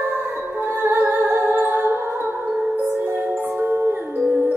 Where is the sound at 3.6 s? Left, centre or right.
Right.